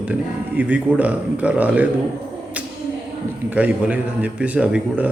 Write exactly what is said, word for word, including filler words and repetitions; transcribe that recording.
ఇవి కూడా ఇంకా రాలేదు, ఇంకా ఇవ్వలేదు అని చెప్పేసి అవి కూడా.